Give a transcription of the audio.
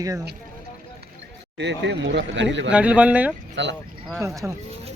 ठीक आहे. ते मुरा गाडीला. गाडीला बांधले का? चला. चला चला.